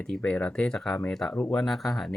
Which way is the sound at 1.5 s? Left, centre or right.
Centre.